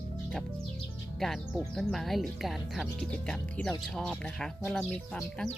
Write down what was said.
กับ การปลูกต้นไม้หรือการทำกิจกรรมที่เราชอบนะคะ เมื่อเรามีความตั้ง